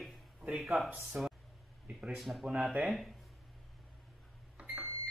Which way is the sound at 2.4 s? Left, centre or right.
Centre.